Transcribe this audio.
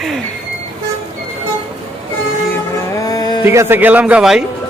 ঠিক আছে, গেলাম গা ভাই।